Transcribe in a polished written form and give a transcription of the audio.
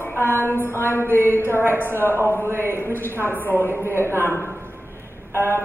And I'm the director of the British Council in Vietnam.